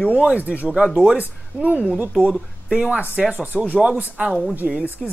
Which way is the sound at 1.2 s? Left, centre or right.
Right.